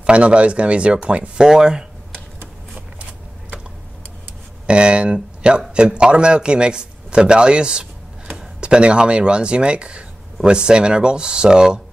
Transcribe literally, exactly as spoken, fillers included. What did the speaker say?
Final value is gonna be zero point four. And yep, it automatically makes the values depending on how many runs you make with same intervals. So.